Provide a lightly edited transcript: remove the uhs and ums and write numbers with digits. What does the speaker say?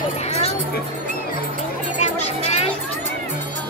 Thank you, Mama.